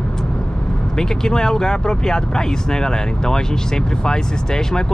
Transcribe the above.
Bem que aqui não é lugar apropriado pra isso, né, galera? Então a gente sempre faz esses testes, mas